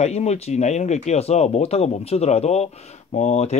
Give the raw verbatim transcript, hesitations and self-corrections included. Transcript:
이물질이나 이런 게 끼어서 모터가 멈추더라도 뭐.